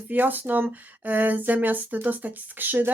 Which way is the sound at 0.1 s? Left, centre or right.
Right.